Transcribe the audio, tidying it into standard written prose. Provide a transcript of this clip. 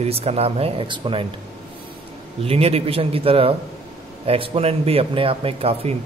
Series का नाम है exponent. Linear equation की तरह एक्सपोनेंट भी अपने आप में काफ़ी।